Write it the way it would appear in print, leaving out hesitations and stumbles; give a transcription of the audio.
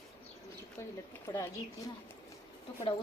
म्हणजे पहिलं तुकडा घेते ना, तुकडा.